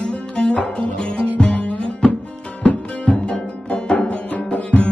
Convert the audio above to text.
(no speech)